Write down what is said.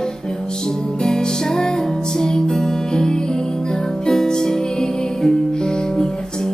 有时没生气，故意闹脾气，你的。